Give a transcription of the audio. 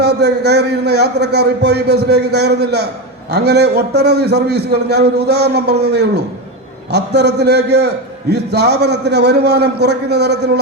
കയറിയിരുന്ന യാത്രക്കാർ ഇപ്പോൾ ഈ ബസ്സിലേക്ക് കയറുന്നില്ല. അങ്ങനെ ഒട്ടനവധി സർവീസുകൾ, ഞാനൊരു ഉദാഹരണം പറഞ്ഞതേ ഉള്ളൂ. അത്തരത്തിലേക്ക് ഈ സ്ഥാപനത്തിന് വരുമാനം കുറയ്ക്കുന്ന തരത്തിലുള്ള.